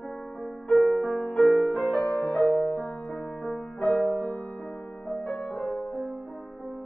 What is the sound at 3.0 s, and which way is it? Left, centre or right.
Music, centre.